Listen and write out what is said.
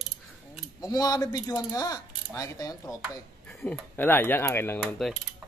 Huwag mo nga kami videohan nga. Makikita yung tropa eh. Wala, yan akin lang naman to eh.